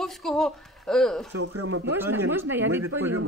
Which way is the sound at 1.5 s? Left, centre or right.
Right.